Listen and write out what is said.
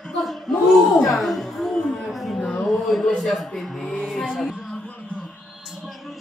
¡Puta máquina! ¡Uy, no seas pendeja!